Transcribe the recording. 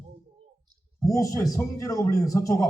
보수의 성지라고 불리는 서초갑.